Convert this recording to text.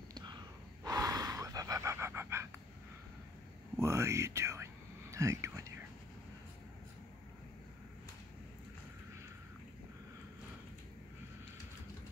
What are you doing? How you doing here?